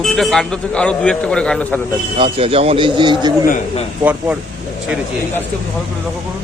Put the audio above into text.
প্রতিটা কাণ্ড থেকে আরো দু একটা করে কাণ্ড সাথে থাকবে। আচ্ছা, যেমন এই যে যেগুলো পরপর ছেড়েছে। এই গাছটা আপনি ভালো করে লক্ষ্য করুন।